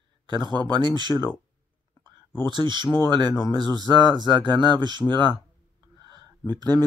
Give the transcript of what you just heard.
כי אנחנו הבנים שלו, והוא רוצה לשמור עלינו. מזוזה זה הגנה ושמירה מפני.